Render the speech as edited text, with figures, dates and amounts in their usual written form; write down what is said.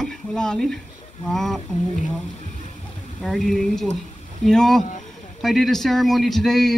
Wela'lin. Wow, oh wow. Guardian angel. You know, I did a ceremony today.